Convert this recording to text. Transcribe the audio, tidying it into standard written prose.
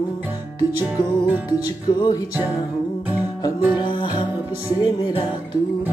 तुझको तुझको ही चाहूं, हमराह अब से मेरा तू।